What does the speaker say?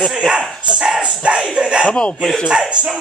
Says David. Come on, preacher. You take some